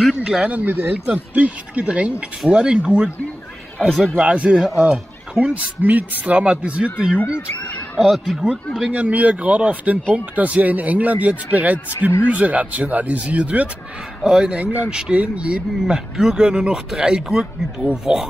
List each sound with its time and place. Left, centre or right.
0.2 s speech: centre
2.4 s speech: centre
3.8 s speech: centre
4.2 s speech: centre
4.5 s speech: centre
5.5 s speech: right
8.0 s speech: centre
8.9 s speech: right